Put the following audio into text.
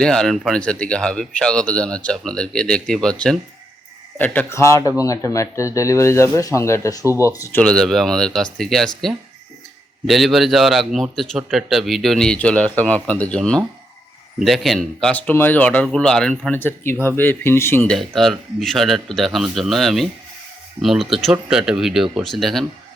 আর N furniture থেকে হাবিব স্বাগত জানাচ্ছে আপনাদেরকে। দেখতেই পাচ্ছেন একটা খাট এবং একটা ম্যাট্রেস ডেলিভারি যাবে, সঙ্গে একটা শু বক্স চলে যাবে আমাদের কাছ থেকে। আজকে ডেলিভারি যাওয়ার আগ মুহূর্তে ছোট্ট একটা ভিডিও নিয়ে চলে আসলাম আপনাদের জন্য। দেখেন কাস্টমাইজ অর্ডারগুলো আর এন ফার্নিচার কীভাবে ফিনিশিং দেয় তার বিষয়টা একটু দেখানোর জন্য আমি মূলত ছোট্ট একটা ভিডিও করছি। দেখেন।